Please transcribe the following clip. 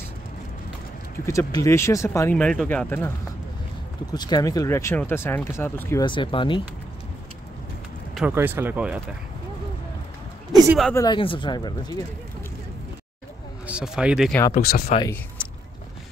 क्योंकि जब ग्लेशियर से पानी मेल्ट होकर आता है ना, तो कुछ केमिकल रिएक्शन होता है सैंड के साथ, उसकी वजह से पानी टर्कोइज कलर का हो जाता है। इसी बात पर like and subscribe कर दें, ठीक है। सफाई देखें आप लोग, सफाई।